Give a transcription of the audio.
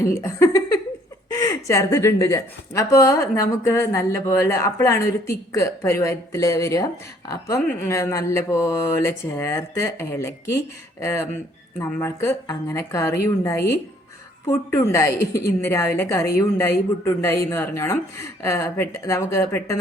ചേർത്തിട്ടുണ്ട് ഞാൻ. അപ്പോൾ നമുക്ക് നല്ലപോലെ അപ്പോഴാണ് ഒരു തിക്ക് പരുവത്തിൽ വരിക. അപ്പം നല്ലപോലെ ചേർത്ത് ഇളക്കി നമ്മൾക്ക് അങ്ങനെ കറിയുണ്ടായി, പുട്ടുണ്ടായി. ഇന്ന് രാവിലെ കറിയും ഉണ്ടായി പുട്ടുണ്ടായി എന്ന് പറഞ്ഞോണം. നമുക്ക് പെട്ടെന്ന്.